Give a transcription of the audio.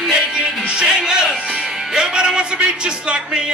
Naked and shameless. Everybody wants to be just like me.